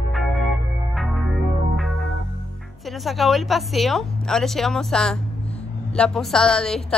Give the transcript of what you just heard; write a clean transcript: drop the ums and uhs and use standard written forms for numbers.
Se nos acabó el paseo. Ahora llegamos a la posada de esta